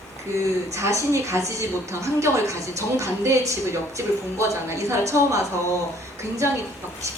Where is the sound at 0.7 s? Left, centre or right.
Right.